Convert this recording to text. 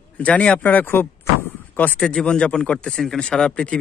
জানি আপনারা খুব কষ্টের জীবনযাপন করতেছেন, কারণ সারা পৃথিবী।